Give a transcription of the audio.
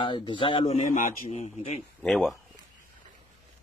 Déjà yalo ne madji, ndi. Ewa.